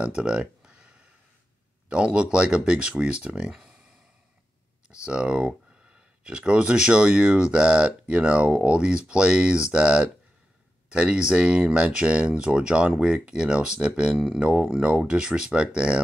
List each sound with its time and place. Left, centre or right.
0.0 s a sound: centre
1.9 s speech: right
5.0 s speech: centre